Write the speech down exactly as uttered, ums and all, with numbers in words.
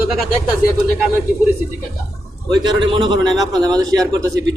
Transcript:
কাকা দেখতাছি এখন যে কামের কি পরিস্থিতি কাকা, ওই কারণে মনে করবেন আমি আপনাদের মাঝে শেয়ার করতেছি।